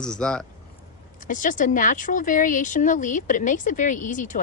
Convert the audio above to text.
Is that? It's just a natural variation in the leaf, but it makes it very easy to